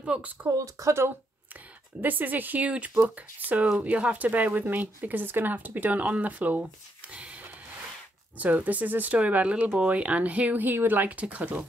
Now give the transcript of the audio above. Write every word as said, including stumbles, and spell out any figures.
The book's called Cuddle. This is a huge book, so you'll have to bear with me because it's gonna have to be done on the floor. So this is a story about a little boy and who he would like to cuddle.